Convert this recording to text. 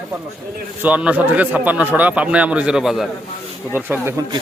5400 থেকে 5600 টাকা পাবনাই মরিচেরও বাজার। তো দর্শক দেখুন।